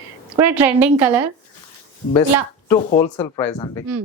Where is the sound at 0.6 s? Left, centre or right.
Centre.